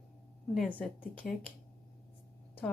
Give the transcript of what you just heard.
Lezzetli kek.